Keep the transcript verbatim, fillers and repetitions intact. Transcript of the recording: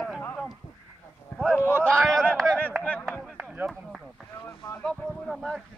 O, da je.